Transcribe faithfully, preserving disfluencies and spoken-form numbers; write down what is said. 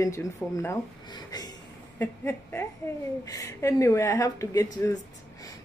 Uniform now. Anyway, I have to get used.